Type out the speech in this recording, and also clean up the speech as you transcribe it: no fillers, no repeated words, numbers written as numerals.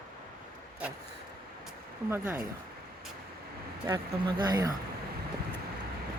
Tak, pomagają. Tak, pomagają.